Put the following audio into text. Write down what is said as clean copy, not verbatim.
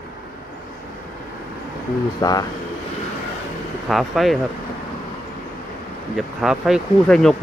คูสา ขาไฟครับ เหยียบขาไฟคู่ใส่ยก